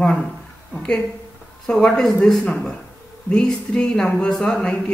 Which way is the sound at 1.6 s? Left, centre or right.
Centre.